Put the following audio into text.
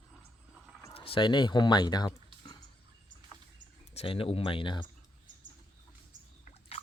ใส่ในห่มใหม่นะครับ ใส่ในอุ้มใหม่นะครับ